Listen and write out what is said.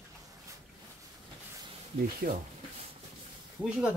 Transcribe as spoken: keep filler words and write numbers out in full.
몇 시야? 두 시가.